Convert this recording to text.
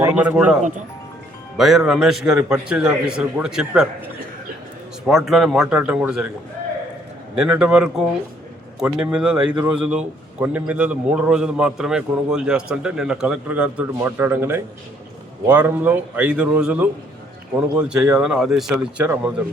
కొనమని కూడా బయ్యర్ రమేష్ గారి పర్చేజ్ ఆఫీసర్ కూడా చెప్పారు. స్పాట్లోనే మాట్లాడటం కూడా జరిగింది. నిన్నటి వరకు కొన్ని మిల్లలు 5 రోజులు, కొన్ని మిల్లలు 3 రోజులు మాత్రమే కొనుగోలు చేస్తుంటే నిన్న కలెక్టర్ గారితో మాట్లాడంగానే వారంలో 5 రోజులు కొనుగోలు చేయాలని ఆదేశాలు ఇచ్చారు. అమలు జరుగుతుంది.